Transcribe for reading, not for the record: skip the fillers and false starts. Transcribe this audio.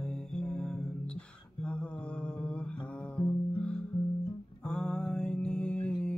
Hand. Oh, how I need.